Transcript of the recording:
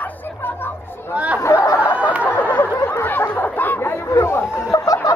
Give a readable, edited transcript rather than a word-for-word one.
Я люблю вас.